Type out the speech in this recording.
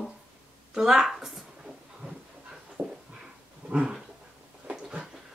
Relax.